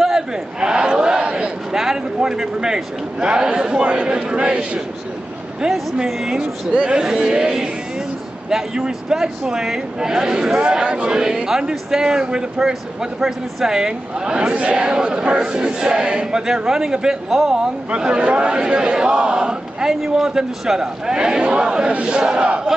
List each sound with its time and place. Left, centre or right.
0.6 s a man's voice: centre
6.0 s speech: centre
6.7 s speech: right
17.9 s speech: centre